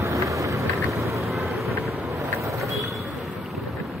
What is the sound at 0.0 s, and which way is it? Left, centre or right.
Vehicle, right.